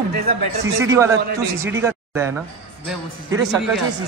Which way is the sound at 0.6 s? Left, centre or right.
Centre.